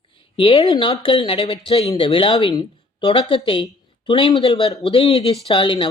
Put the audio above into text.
7 நாட்கள் நடைபெற்ற இந்த விழாவின் தொடக்கத்தை துணை முதல்வர் உதயநிதி ஸ்டாலின்.